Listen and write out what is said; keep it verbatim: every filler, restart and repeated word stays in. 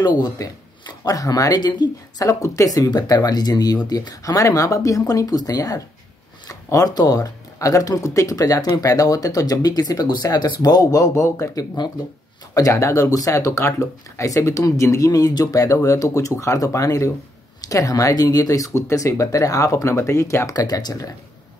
लोग होते हैं और हमारी ज़िंदगी साला कुत्ते से भी बदतर वाली ज़िंदगी होती है। हमारे माँ बाप भी हमको नहीं पूछते हैं यार। और तो और अगर तुम कुत्ते की प्रजाति में पैदा होते तो जब भी किसी पे गुस्सा आए तो बहु बहु बहु करके भौंक दो, और ज़्यादा अगर गुस्सा आए तो काट लो। ऐसे भी तुम ज़िंदगी में जो पैदा हुए हो तो कुछ उखाड़ तो पा नहीं रहे हो। खैर हमारी ज़िंदगी तो इस कुत्ते से भी बदतर है। आप अपना बताइए कि आपका क्या चल रहा है।